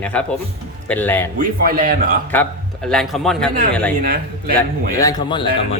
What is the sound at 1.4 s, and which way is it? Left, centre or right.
Speech, right.